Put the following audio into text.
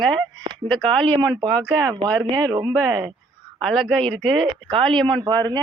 இந்த காளியம்மன் பார்க்க பாருங்க, ரொம்ப அழகா இருக்கு. காளியம்மன் பாருங்க.